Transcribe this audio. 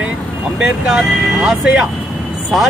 అంబేద్కర్ ఆశయ.